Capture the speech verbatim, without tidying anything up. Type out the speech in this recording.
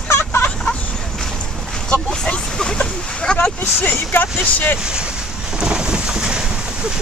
Oh my You got this shit, you got this shit.